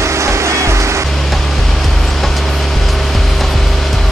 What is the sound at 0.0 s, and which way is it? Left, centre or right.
Music, right.